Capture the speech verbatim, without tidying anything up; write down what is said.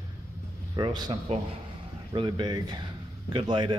Real simple, really big, good light in.